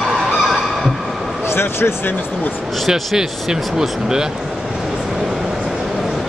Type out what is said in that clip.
66, 78. 66, 78, да?